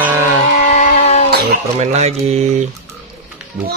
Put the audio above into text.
Dapat permen lagi.